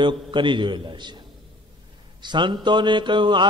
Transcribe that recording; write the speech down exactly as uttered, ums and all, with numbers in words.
કરી જોયેલા છે. સંતોને કહ્યું, આ